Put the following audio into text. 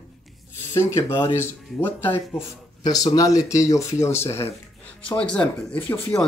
Think about is what type of personality your fiance have. For example, if your fiance